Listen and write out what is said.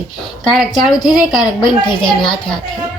ક્યારેક ચાલુ થઈ જાય, ક્યારેક બંધ થઈ જાય ને હાથે હાથે.